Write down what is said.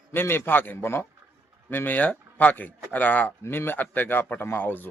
မေမေဖခင်ပေါ့နော်။ မေမေရဲ့ဖခင်။ အဲ့ဒါက မေမေအတွက်က ပထမအဦးဆုံး။